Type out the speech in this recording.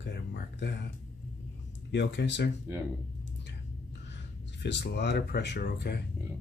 Gotta mark that. You okay, sir? Yeah, I'm good. Okay. Feels a lot of pressure, okay? Yeah.